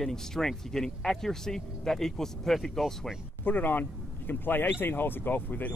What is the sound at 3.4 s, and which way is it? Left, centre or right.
Speech, left.